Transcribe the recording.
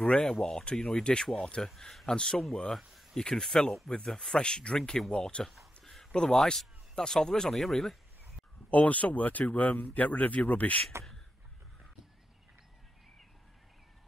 Grey water, you know, your dishwater, and somewhere you can fill up with the fresh drinking water. But otherwise, that's all there is on here, really. Oh, and somewhere to get rid of your rubbish.